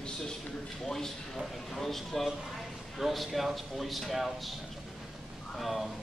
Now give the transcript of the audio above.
Sister, Boys, Girls Club, Girl Scouts, Boy Scouts.